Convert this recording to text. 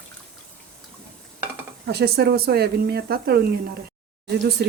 असे सर्व सोयाबीन मी आता तळून घेणार आहे. माझी दुसरी.